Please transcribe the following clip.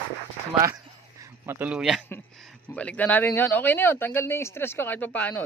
Matuluyan. Balik na natin yon. Okay na yun. Tanggal na yung stress ko kahit pa paano.